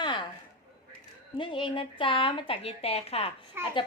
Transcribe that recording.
นึ่งเองนะจ๊ะ มาจากเยแตค่ะ อาจจะ